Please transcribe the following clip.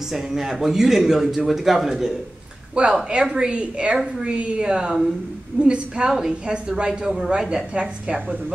Saying that, well, you didn't really do it, the governor did it. Well, every municipality has the right to override that tax cap with a vote.